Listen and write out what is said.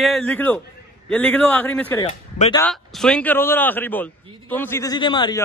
ये लिख लो, ये लिख लो, आखिरी मिस करेगा। बेटा स्विंग करो जरा आखिरी बॉल, तुम सीधे सीधे मारी जा।